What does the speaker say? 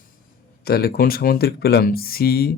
তাহলে কোন সামান্তরিক পেলাম? সি।